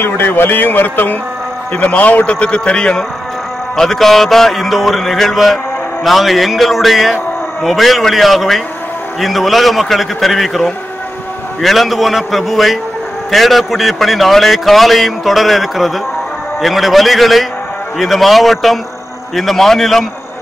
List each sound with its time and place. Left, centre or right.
0.0 s a man's voice: left; by 3.1 s centre
3.7 s a man's voice: centre